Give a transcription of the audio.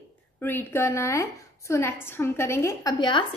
Read करना है। So next हम करेंगे अभ्यास।